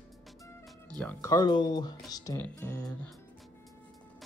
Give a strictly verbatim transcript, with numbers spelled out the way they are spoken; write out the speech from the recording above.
Giancarlo Stanton.